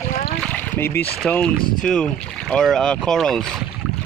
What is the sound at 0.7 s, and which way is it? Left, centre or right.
Speech, left.